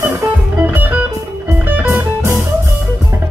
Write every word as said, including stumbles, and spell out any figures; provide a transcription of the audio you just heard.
(no speech)